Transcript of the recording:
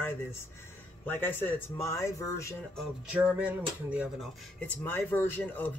Try this. Like I said, it's my version of German. Let me turn the oven off. It's my version of